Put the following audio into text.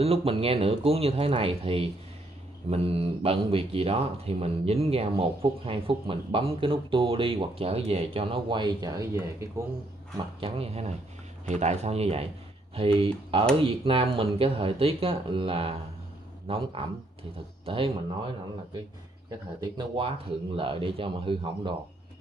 Đến lúc mình nghe nửa cuốn như thế này thì mình bận việc gì đó thì mình nhín ra 1 phút 2 phút, mình bấm cái nút tua đi hoặc trở về cho nó quay trở về cái cuốn mặt trắng như thế này. Thì tại sao như vậy? Thì ở Việt Nam mình cái thời tiết á, là nóng ẩm, thì thực tế mà nói là cái thời tiết nó quá thuận lợi để cho mà hư hỏng đồ.